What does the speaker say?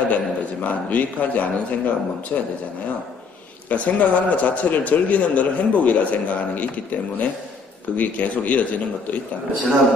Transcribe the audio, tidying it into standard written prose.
되는 거지만 유익하지 않은 생각은 멈춰야 되잖아요. 그러니까 생각하는 것 자체를 즐기는 것을 행복이라 생각하는 게 있기 때문에 그게 계속 이어지는 것도 있다. 제가.